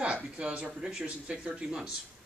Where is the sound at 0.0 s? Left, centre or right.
Right.